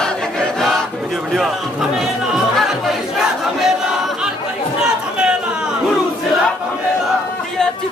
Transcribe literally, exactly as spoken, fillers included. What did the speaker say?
Video video.